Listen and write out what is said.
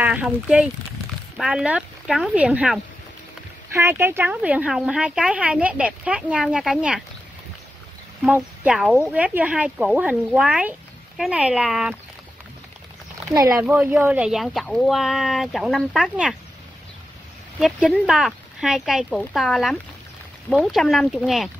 Hồng chi ba lớp trắng viền hồng. Hai cái trắng viền hồng mà hai cái hai nét đẹp khác nhau nha cả nhà. Một chậu ghép vô hai củ hình quái. Cái này là vô vô là dạng chậu 5 tấc nha. Ghép 9 bo, hai cây củ to lắm, 450 ngàn.